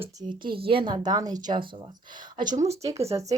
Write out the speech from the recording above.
Які є на даний час у вас. А чому стільки зациклені?